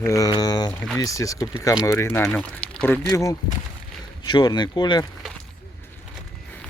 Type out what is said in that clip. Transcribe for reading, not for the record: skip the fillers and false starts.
200 з копійками оригінального пробігу. Чорний колір.